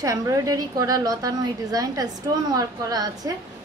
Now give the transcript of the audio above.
Embroidery করা লতানো এই ডিজাইনটা স্টোন ওয়ার্ক করা আছে।